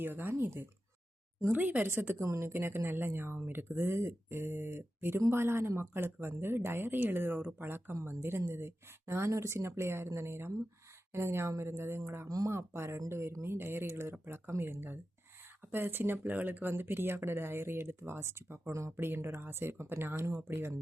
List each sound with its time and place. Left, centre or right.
0.0 s a woman's voice: right
12.3 s speech: right
12.5 s a woman's voice: right